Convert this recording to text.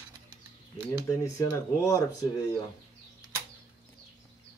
O menino tá iniciando agora pra você ver aí, ó.